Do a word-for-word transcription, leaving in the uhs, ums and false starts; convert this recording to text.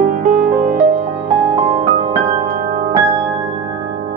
(no speech)